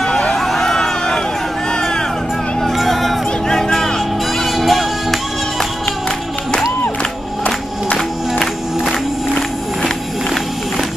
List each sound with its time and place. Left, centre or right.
0.4 s crowd: centre
1.7 s vehicle: centre
2.6 s vehicle: centre
3.4 s music: centre
4.4 s music: centre